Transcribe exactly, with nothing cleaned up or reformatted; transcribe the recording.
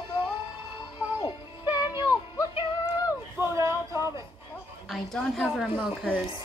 No! Samuel, look out! Slow down, Thomas. I don't have a remote because